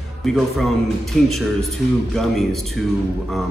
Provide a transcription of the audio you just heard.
We go from tinctures to gummies to